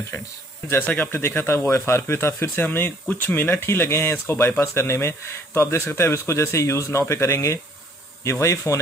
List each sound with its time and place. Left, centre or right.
0.8 s speech: left